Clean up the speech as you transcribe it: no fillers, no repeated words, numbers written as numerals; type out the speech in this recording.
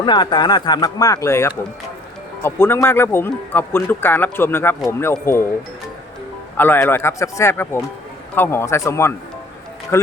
หน้าตาน่าทานมากๆเลยครับผม ขอบคุณมากๆแล้วผม ขอบคุณทุกการรับชมนะครับผมเนี่ยโอ้โห อร่อยอร่อยครับแซ่บๆครับผมข้าวห่อไส้แซลมอน